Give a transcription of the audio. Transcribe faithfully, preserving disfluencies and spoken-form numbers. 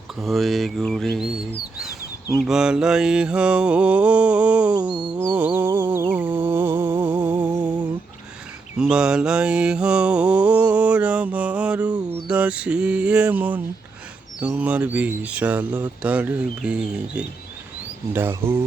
হয়ে ঘুরে বালাই হও, বালাই হও আমার উদাসী মন, তোমার বিশালতার ভিড়ে ডাহু।